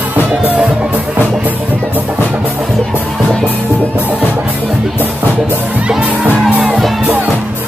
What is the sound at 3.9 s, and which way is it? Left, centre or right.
Music, right.